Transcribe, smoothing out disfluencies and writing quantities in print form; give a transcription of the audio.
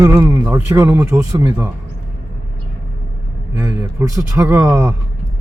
오늘은 날씨가 너무 좋습니다. 예. 벌써 차가